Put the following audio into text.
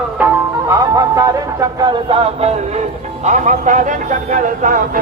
आम्हा साऱ्यांच्या काळजावर, आम्हा साऱ्यांच्या काळजावर.